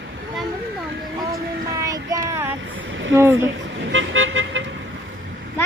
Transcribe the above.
Ben bugün dondurma. Oh my God. Ne oldu?